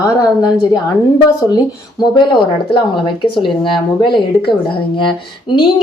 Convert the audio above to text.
யாராக இருந்தாலும் சரி, அன்பாக சொல்லி மொபைலை ஒரு இடத்துல அவங்கள வைக்க சொல்லிடுங்க. மொபைலை எடுக்க விடாதீங்க. நீங்கள்.